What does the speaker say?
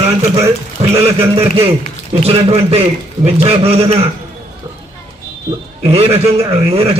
ప్రాంత పిల్లలకందరికీ ఇచ్చినటువంటి విద్యా బోధన ఏ రకంగా.